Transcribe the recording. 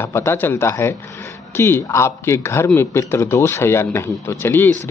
पता चलता है कि आपके घर में पितृदोष है या नहीं। तो चलिए इस